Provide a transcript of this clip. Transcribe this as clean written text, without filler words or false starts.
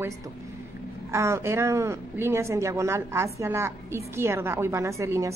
Esto. Eran líneas en diagonal hacia la izquierda, hoy van a ser líneas.